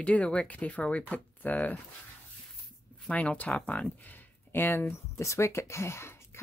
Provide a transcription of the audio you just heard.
We do the wick before we put the final top on. And this wick, it kind